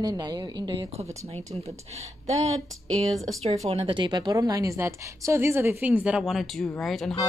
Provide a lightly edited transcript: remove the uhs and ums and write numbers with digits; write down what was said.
Nayo into ye-COVID-19, but that is a story for another day. But bottom line is that, so these are the things that I want to do, right? And how.